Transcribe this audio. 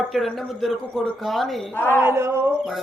పట్టెడన్నము దొరుకు కొడు కానీ.